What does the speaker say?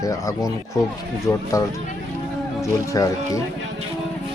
আগুন খুব জোর তার জ্বলছে আর কি।